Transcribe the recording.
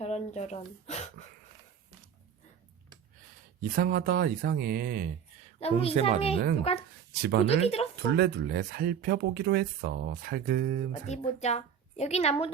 저런 저런. 이상하다, 이상해. 너무 곰 세 이상해. 마리는 누가 집안을 도둑이 들었어. 둘레둘레 살펴보기로 했어. 살금살금. 어디 보자. 여긴 아무도.